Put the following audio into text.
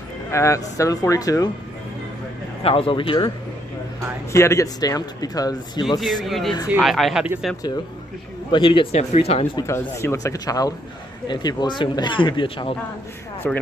At 7:42, Pal's over here. Hi. He had to get stamped because he looks... You did too. I had to get stamped too. But he had to get stamped 3 times because he looks like a child, and people assumed that he would be a child. So we're going to